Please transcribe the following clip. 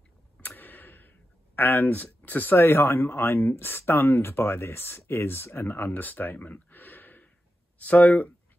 And to say I'm stunned by this is an understatement. So